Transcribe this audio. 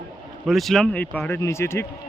বলেছিলাম এই পাহাড়ের নিচে ঠিক।